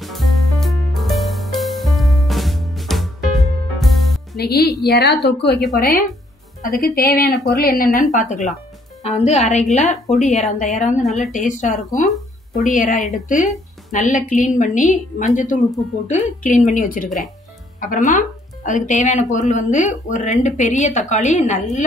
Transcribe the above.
இன்னைக்கு எறா தொக்கு வைக்க போகிறேன். அதுக்கு தேவையான பொருள் என்னென்னு பார்த்துக்கலாம். நான் வந்து அரை கிலோ பொடி எறா, அந்த எறா வந்து நல்லா டேஸ்ட்டாக இருக்கும். பொடி எறா எடுத்து நல்லா க்ளீன் பண்ணி மஞ்சத்தூள் உப்பு போட்டு க்ளீன் பண்ணி வச்சுருக்கிறேன். அப்புறமா அதுக்கு தேவையான பொருள் வந்து ஒரு 2 பெரிய தக்காளி நல்லா